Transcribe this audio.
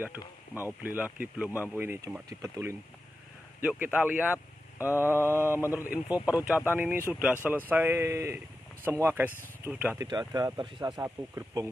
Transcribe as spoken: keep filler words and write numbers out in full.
Aduh, mau beli lagi belum mampu, ini cuma dibetulin. Yuk kita lihat. Eh, menurut info perucatan ini sudah selesai semua guys, sudah tidak ada tersisa satu gerbong.